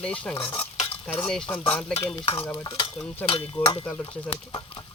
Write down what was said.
వేసినాం కదా, కర్రీలో వేసినాం, దాంట్లోకి ఏం తీసినాం కాబట్టి కొంచెం ఇది గోల్డ్ కలర్ వచ్చేసరికి.